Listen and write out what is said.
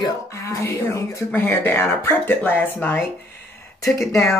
I took my hair down. I prepped it last night. Took it down.